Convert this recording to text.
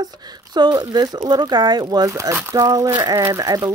So this little guy was $1, and I believe